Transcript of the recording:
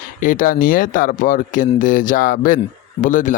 এটা নিয়ে তারপর কেন্দ্রে যাবেন, বলে দিলাম।